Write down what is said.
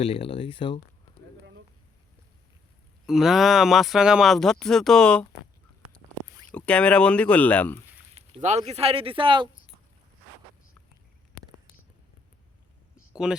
চলে গেল, দেখিসাও না, মাছরাঙা মাছ ধরতেছে তো, ক্যামেরা বন্দি করলাম। জাল কি ছাইরে দিছাও? কোনে?